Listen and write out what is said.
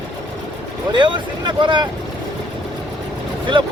ஒரே ஒரு சின்ன குறை, சில.